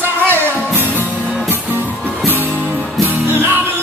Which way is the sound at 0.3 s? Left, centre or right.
Right.